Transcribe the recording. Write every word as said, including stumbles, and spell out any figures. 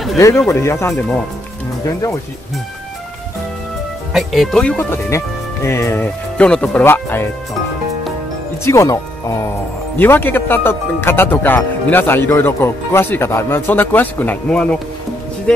冷蔵庫で冷やさんでも、うん、全然美味しい。うん、はい、えー、ということでね、えー、今日のところは、えー、っと、いちごの見分け方と、方とか、皆さんいろいろこう詳しい方、まあ、そんな詳しくない。もうあの、自然